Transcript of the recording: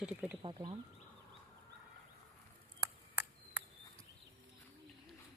செடி போய்ட்டு பார்க்கலாம்.